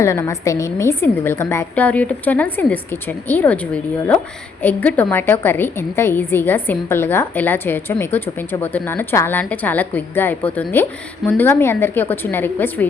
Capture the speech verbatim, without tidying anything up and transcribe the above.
Hello నమస్తే, నేను మీ Sindhu. Welcome back to our YouTube channel Sindhu's Kitchen. ఈ రోజు వీడియోలో egg tomato curry ఎంత ఈజీగా సింపుల్గా ఎలా చేయొచ్చో మీకు చూపించబోతున్నాను. చాలా అంటే చాలా క్విక్గా అయిపోతుంది. ముందుగా మీ అందరికీ ఒక చిన్న రిక్వెస్ట్.